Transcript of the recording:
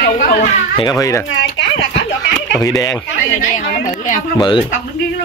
Này cá phi nè. Cá phi đen. Bự.